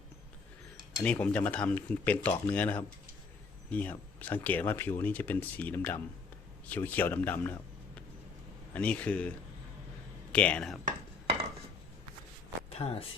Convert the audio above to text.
อันนี้ผมจะมาทำเป็นตอกเนื้อนะครับ นี่ครับ สังเกตว่าผิวนี่จะเป็นสีดำๆเขียวๆดำๆนะครับ อันนี้คือแก่นะครับ ถ้า